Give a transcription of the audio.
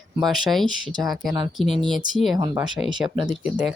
বাসায় যা কেনার কিনে নিয়েছি। এখন বাসায় এসে আপনাদেরকে।